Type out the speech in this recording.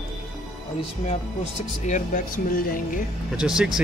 और इसमें आपको 6 एयर बैग्स मिल जाएंगे। अच्छा, 6।